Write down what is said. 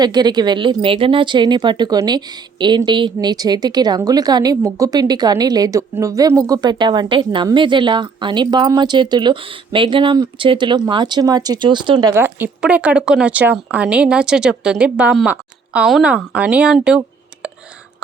దగ్గరికి వెళ్ళి మేఘనా చేయిని పట్టుకొని, ఏంటి నీ చేతికి రంగులు కానీ ముగ్గు పిండి కానీ లేదు, నువ్వే ముగ్గు పెట్టావంటే నమ్మేదెలా అని బామ్మ చేతులు మేఘన చేతులు మార్చి మార్చి చూస్తుండగా ఇప్పుడే కడుక్కొని వచ్చాం అని నచ్చ చెప్తుంది బామ్మ. అవునా అని అంటూ.